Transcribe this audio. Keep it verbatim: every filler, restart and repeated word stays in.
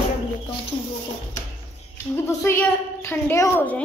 रख देता हूँ चूज़ों को, क्योंकि दोस्तों ये ठंडे हो जाएं।